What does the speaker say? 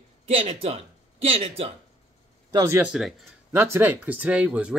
Getting it done. Getting it done. That was yesterday. Not today, because today was